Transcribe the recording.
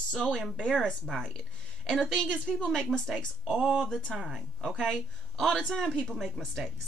So embarrassed by it. And the thing is, people make mistakes all the time, okay? All the time people make mistakes.